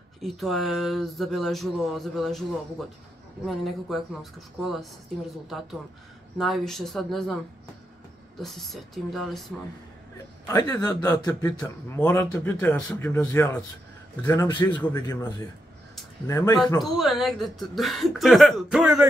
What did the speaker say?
I to je zabeležilo ovu godinu. Meni nekako ekonomska škola sa tim rezultatom najviše, sad ne znam da se setim da li smo... Ajde da te pitam, moram te pitam, ja sam gimnazijalac, gde nam se izgubi gimnazija? Nema ih mnogo. Pa tu je negde, tu su. Tu je.